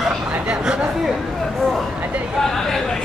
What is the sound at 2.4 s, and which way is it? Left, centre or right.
Chatter, centre.